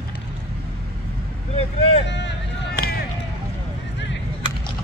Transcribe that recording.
그래.